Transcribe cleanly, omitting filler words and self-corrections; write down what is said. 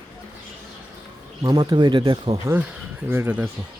মামা তুমি এটা দেখো, হ্যাঁ এবার এটা দেখো।